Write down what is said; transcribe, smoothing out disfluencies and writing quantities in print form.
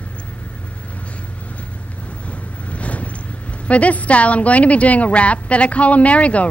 For this style, I'm going to be doing a wrap that I call a Marigaux